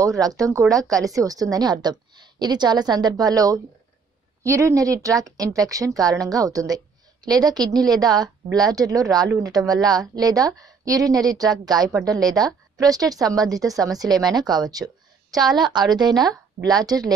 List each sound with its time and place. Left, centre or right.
0.0 s speech: centre